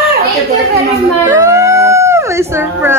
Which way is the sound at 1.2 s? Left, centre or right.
Centre.